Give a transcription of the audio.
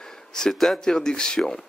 Cette interdiction.